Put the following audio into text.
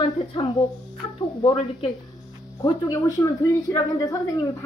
한테 참 뭐 카톡 뭐를 이렇게 그쪽에 오시면 들리시라고 했는데 선생님이.